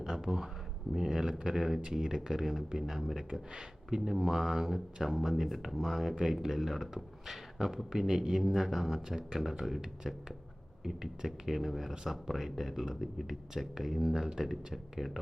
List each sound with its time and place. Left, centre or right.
0.0 s a sound: centre
0.9 s speech: centre
1.3 s speech: right
1.5 s speech: centre
9.0 s speech: centre
10.8 s speech: centre